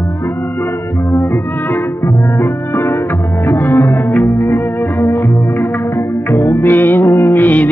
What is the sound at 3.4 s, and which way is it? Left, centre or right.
Music, left.